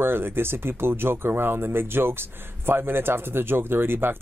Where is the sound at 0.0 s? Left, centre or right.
Right.